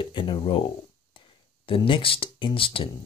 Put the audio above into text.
in a row. The next instant.